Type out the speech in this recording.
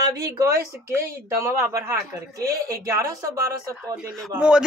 अभी गैस के ई दमवा बढ़ा करके 1100 1200 कर देले बा। मोदी।